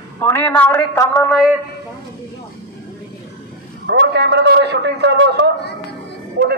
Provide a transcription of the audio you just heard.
कोणी नागरिक थांबणार नाहीत. ड्रोन कॅमेराद्वारे शूटिंग चालू असून कोणी.